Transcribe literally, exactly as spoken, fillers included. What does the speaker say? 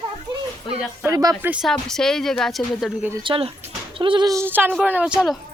ওরে বাপরে, সাপ সেই যে গাছের ভেতর ঢুকেছে। চলো চলো চলো চলো, চান করে নেবে, চলো।